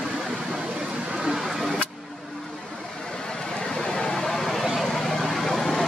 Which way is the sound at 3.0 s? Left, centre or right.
Centre.